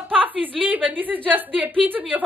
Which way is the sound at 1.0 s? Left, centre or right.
Right.